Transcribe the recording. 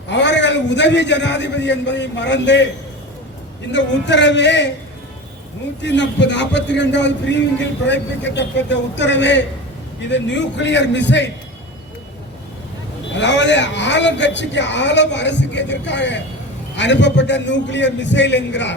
அவர்கள் உதவி ஜனாதிபதி என்பதை மறந்து இந்த உத்தரவே 142வது பிரிவின் கீழ் பிறப்பிக்கப்பட்ட உத்தரவே இது நியூக்ளியர் மிசைல், அதாவது ஆளும் கட்சிக்கு ஆளும் அரசுக்கு எதிர்க்காக அனுப்பப்பட்ட நியூக்ளியர் மிசைல் என்கிறார்.